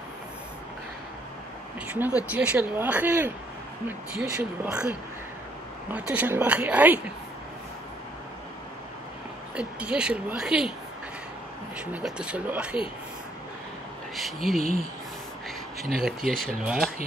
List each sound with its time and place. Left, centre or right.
2.3 s speech: centre
9.6 s speech: centre
11.8 s speech: centre
14.1 s speech: centre
15.8 s speech: centre